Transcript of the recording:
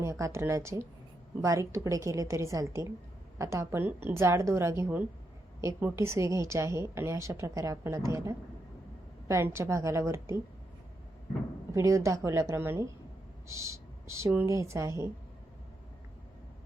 या कात्रणाचे बारीक तुकडे केले तरी चालतील. आता आपण जाड दोरा घेऊन एक मोठी सुई घ्यायची आहे आणि अशा प्रकारे आपण आता याला पॅन्टच्या भागाला वरती व्हिडिओ दाखवल्याप्रमाणे शिवून घ्यायचं आहे.